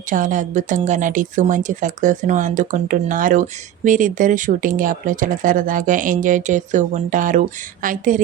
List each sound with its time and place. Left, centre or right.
0.1 s speech: right